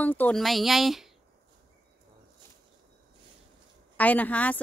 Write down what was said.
บิ่งต้นไม้ใหญ่ Eine Hase.